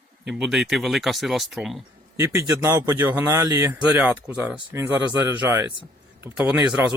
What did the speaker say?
І буде йти велика сила струму. І під'єднав по діагоналі зарядку зараз. Він зараз заряджається. Тобто вони зразу.